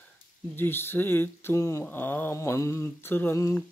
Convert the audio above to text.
जिसे तुम आमंत्रण।